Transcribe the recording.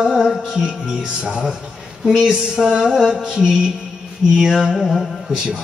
岬岬や。節は。